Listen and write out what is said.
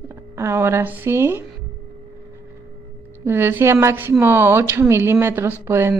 Ahora sí. Les decía, máximo 8 milímetros pueden